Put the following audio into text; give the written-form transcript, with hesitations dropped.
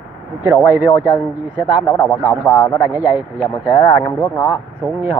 Chế độ quay video trên C8 đã bắt đầu hoạt động và nó đang nhảy dây. Thì giờ mình sẽ ngâm nước nó xuống dưới hồ.